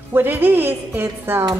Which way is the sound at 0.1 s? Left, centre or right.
Right.